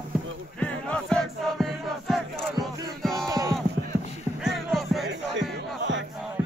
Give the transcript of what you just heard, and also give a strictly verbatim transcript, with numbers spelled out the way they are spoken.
Vill ha sexa, vill ha sexa, Gottsunda! Vill ha sexa, vill ha sexa.